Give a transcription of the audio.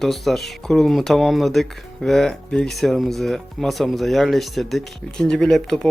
Dostlar, kurulumu tamamladık ve bilgisayarımızı masamıza yerleştirdik. İkinci bir laptop.